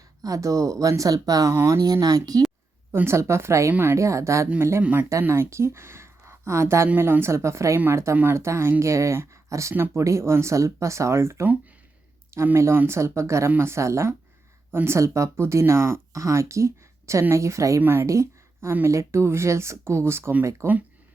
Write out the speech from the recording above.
ಅದು ಒಂದು ಸ್ವಲ್ಪ ಆನಿಯನ್ ಹಾಕಿ ಒಂದು ಸ್ವಲ್ಪ ಫ್ರೈ ಮಾಡಿ, ಅದಾದಮೇಲೆ ಮಟನ್ ಹಾಕಿ, ಅದಾದಮೇಲೆ ಒಂದು ಸ್ವಲ್ಪ ಫ್ರೈ ಮಾಡ್ತಾ ಮಾಡ್ತಾ ಹಾಗೆ ಅರಿಶಿನ ಪುಡಿ, ಒಂದು ಸ್ವಲ್ಪ ಸಾಲ್ಟು, ಆಮೇಲೆ ಒಂದು ಸ್ವಲ್ಪ ಗರಂ ಮಸಾಲ, ಒಂದು ಸ್ವಲ್ಪ ಪುದೀನ ಹಾಕಿ ಚೆನ್ನಾಗಿ ಫ್ರೈ ಮಾಡಿ, ಆಮೇಲೆ 2 ವಿಷಲ್ಸ್ ಕೂಗಿಸ್ಕೊಬೇಕು.